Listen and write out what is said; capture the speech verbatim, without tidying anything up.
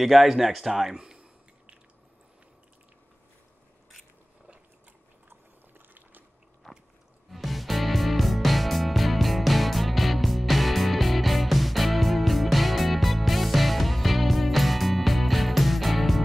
You guys next time.